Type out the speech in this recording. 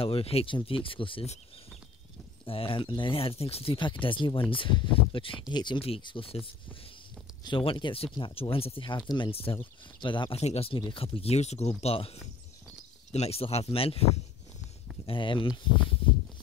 That were HMV exclusive. And then I had, I think, 3 pack of Disney ones, which HMV exclusive. So I want to get the Supernatural ones if they have them in still. But that, I think that's maybe a couple of years ago, but they might still have them in.